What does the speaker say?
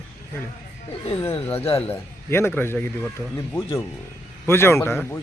ಹೇಳಿ. ಇಲ್ಲ, ರಜಾ ಇಲ್ಲ. ಏನಕ್ಕೆ ರಜೆ ಆಗಿದ್ದು ಇವತ್ತು? ನೀವು ಪೂಜೆ. ಪೂಜೆ ಉಂಟಾ? ಪೂಜೆ.